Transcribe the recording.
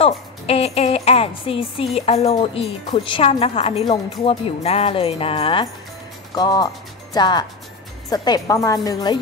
AA and CC Aloe E Cushion นะคะ อันนี้ลงทั่วผิวหน้าเลยนะ ก็จะ step ประมาณนึงแล้ว